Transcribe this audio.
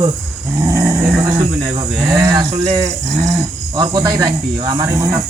এই কথা শুনবি না এভাবে। আসলে ওর কথাই রাখবি, আমার এই কথা।